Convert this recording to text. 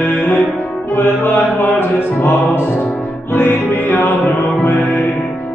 When my heart is lost, lead me on your way.